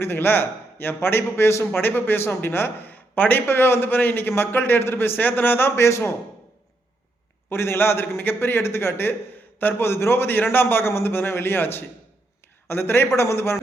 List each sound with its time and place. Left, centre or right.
0.0 s a man's voice: left
7.5 s a man's voice: left